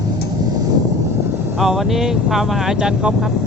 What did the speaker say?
เอาวันนี้พามาหาอาจารย์ก๊อฟครับ